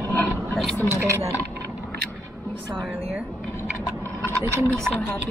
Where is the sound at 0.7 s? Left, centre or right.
Left.